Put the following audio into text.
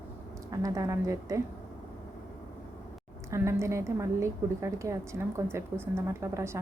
అన్నదానం చేస్తే. అన్నం తినైతే మళ్ళీ గుడికాడికే వచ్చినాం. కొంతసేపు కూర్చుందాం అట్లా.